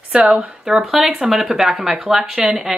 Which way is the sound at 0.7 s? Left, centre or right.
Centre.